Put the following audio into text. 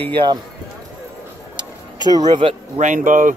The two rivet rainbow.